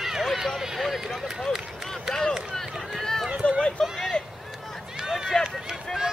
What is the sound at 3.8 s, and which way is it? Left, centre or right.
Vehicle, centre.